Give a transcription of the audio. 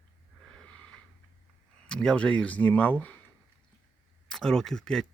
Я вже їх знімав років 5.